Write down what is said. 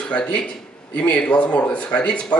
Сходить, имеют возможность сходить.